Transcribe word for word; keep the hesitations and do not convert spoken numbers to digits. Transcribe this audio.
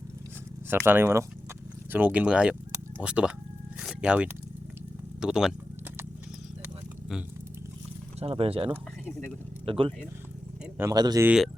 Sarap sana yung ano, sunugin mga ayo. Husto ba? Yawin. Tukutungan. Hmm. Sana pa yun si ano? Dagol. Yan mga idol si.